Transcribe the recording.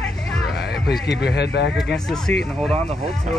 Right, please keep your head back against the seat and hold on the whole time.